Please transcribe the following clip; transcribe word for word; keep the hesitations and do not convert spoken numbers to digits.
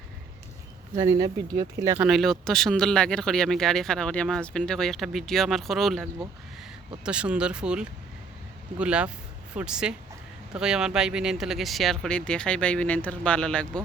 জানি না ভিডিওত কিলাখান হইলে অত সুন্দর লাগে করি আমি গাড়ি খাড়া করি আমার হাজবেন্ডে কই একটা ভিডিও আমার করেও লাগবো। অত সুন্দর ফুল গোলাপ ফুটছে, তো কই আমার ভাই বোন লগে শেয়ার করি দেখাই, ভাই বোন তোর ভালো লাগবো।